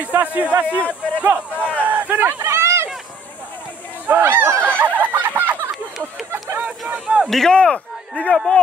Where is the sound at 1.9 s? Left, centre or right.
Right.